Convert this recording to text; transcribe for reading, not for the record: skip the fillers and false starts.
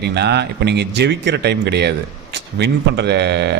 இப்போ நீங்கள் ஜெயிக்கிற டைம் கிடையாது, வின் பண்ணுற.